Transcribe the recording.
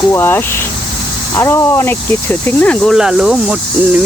কুয়াশ, আরও অনেক কিছু, ঠিক না? গোল আলু,